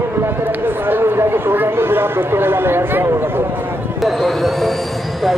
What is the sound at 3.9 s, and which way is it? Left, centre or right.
Speech, centre.